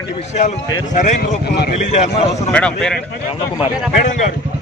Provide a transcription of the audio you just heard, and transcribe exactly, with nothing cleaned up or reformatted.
ఈ విషయాలు సరైన రూపంలో తెలియజేయాల్సిన అవసరం. మేడం పేరండి? రమణకుమారి మేడం గారు.